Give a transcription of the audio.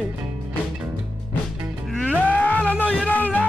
Lord, I know you don't love.